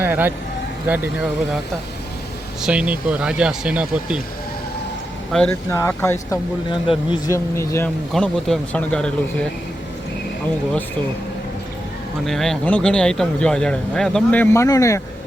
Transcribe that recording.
રાજ ગાડીને એવા બધા હતા, સૈનિકો, રાજા, સેનાપતિ. આવી રીતના આખા ઇસ્તાંબુલની અંદર મ્યુઝિયમની જેમ ઘણું બધું એમ શણગારેલું છે અમુક વસ્તુ. અને અહીંયા ઘણું ઘણી આઈટમ જોવા જડે. અહીંયા તમને એમ માનો ને.